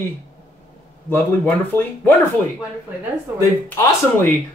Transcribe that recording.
Lovely, wonderfully, wonderfully. Wonderfully, that is the word. They've awesomely